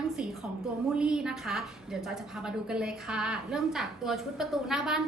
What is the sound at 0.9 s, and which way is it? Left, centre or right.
A woman's voice, centre.